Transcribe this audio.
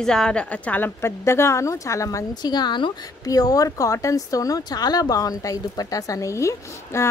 Are చాలా పెద్దగాను, చాలా మంచిగాను, pure కాటన్స్తోనూ చాలా బాగుంటాయి దుపట్టాస్ అనేవి.